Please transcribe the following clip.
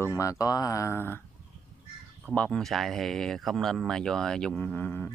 Mà có bông xài thì không nên mà dùng.